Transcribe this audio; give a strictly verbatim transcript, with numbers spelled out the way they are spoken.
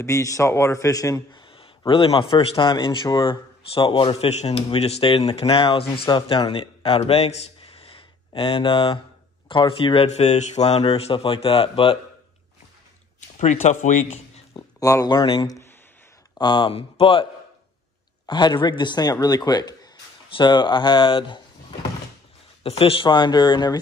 The beach, saltwater fishing. Really my first time inshore saltwater fishing. We just stayed in the canals and stuff down in the Outer Banks and uh, caught a few redfish, flounder, stuff like that. But pretty tough week, a lot of learning. Um, but I had to rig this thing up really quick. So I had the fish finder and everything.